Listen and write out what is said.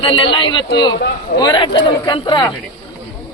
ಅದನ್ನೆಲ್ಲ ಇವತ್ತು ಹೋರಾಟದ ಮುಖಾಂತರ.